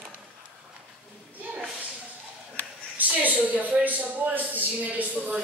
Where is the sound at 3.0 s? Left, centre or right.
Right.